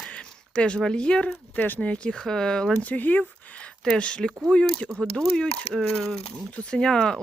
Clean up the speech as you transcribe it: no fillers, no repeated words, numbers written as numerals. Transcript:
Теж вольєр, теж ніяких ланцюгів, теж лікують, годують. Цуценя.